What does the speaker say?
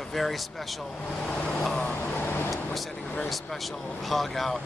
We're sending a very special hug out.